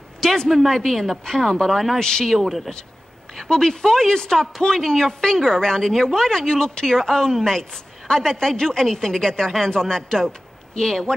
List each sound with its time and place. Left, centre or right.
0.2 s speech: centre
2.0 s a man's voice: centre
2.3 s speech: centre
3.3 s speech: centre